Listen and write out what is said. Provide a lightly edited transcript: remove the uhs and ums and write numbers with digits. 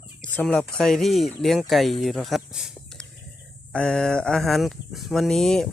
สำหรับใครที่เลี้ยงไก่อยู่นะครับ อาหารวันนี้